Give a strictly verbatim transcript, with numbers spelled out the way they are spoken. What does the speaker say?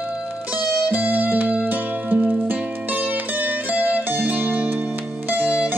(no speech)